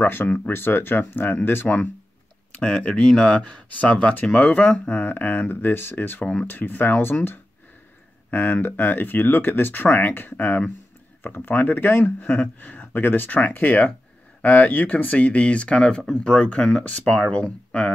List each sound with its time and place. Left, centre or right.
0.0 s speech: left
2.6 s speech: centre
5.0 s speech: left
8.3 s speech: left